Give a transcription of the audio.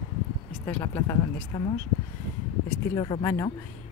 Esta es la plaza donde estamos, estilo romano.